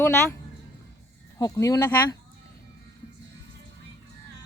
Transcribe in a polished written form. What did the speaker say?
นะ6 นิ้วนะคะ